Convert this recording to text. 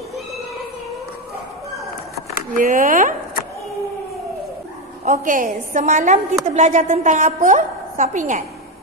Ya. Okey, semalam kita belajar tentang apa? Siapa ingat?